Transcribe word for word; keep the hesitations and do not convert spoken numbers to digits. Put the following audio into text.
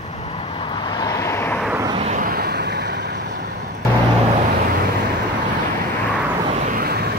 (no speech)